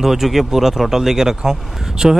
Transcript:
हो चुकी है, पूरा थ्रोटल लेके रखा हूँ। सो।